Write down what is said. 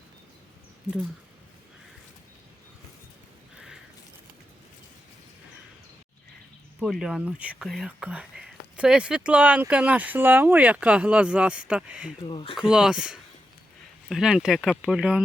Да. Поляночка яка. Це Світланка знайшла. Ой, яка глазаста. Да. Клас. Гляньте, яка поляна.